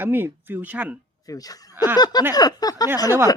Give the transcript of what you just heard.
Army Fusion ฟิวชั่น เนี่ยเขาเรียกว่า